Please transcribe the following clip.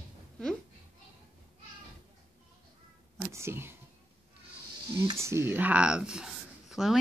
Let's see. Let's see. You have flowing.